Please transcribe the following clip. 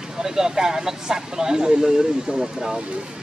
អត់ក៏ការអាណិតសត្វទៅណោះ។ លើឬចុះមកក្រោម។